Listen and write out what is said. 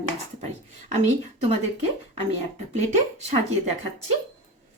নিয়ে আসতে পারি। আমি তোমাদেরকে একটা প্লেটে সাজিয়ে দেখাচ্ছি।